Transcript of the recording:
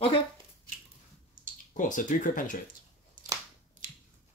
Okay. Cool, so 3 crit penetrates.